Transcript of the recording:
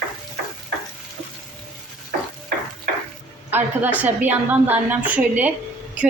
Arkadaşlar bir yandan da annem şöyle.